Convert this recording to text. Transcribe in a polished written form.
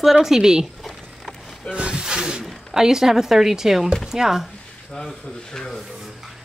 Little TV. 32. I used to have a 32. Yeah. That was for the trailer, though.